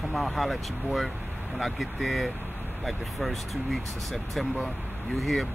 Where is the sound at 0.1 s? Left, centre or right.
Centre.